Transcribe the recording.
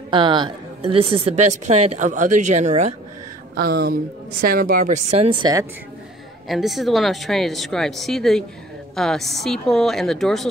This is the best plant of other genera, Santa Barbara Sunset. And this is the one I was trying to describe. See the sepal and the dorsal